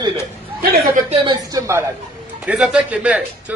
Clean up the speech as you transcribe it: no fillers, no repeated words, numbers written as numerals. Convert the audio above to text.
Les mains. Tu désinfecter les mains ici, tu es malade. Désinfecte les mains.